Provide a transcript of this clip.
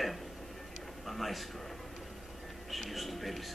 A nice girl. She used to babysit.